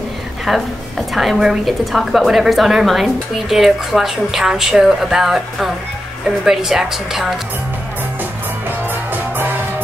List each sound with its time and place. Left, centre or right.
0.5 s a woman's voice: centre
8.6 s music: right